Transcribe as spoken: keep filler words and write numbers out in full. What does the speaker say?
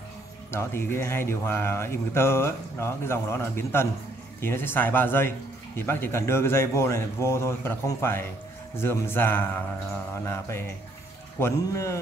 Đó thì cái hay điều hòa inverter ấy, đó cái dòng đó là biến tần thì nó sẽ xài ba dây. Thì bác chỉ cần đưa cái dây vô này vô thôi, còn không phải rườm rà là phải quấn.